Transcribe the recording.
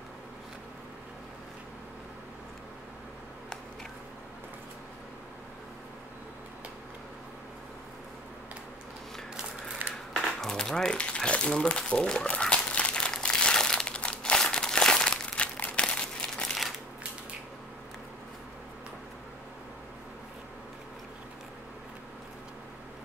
All right, pack number 4.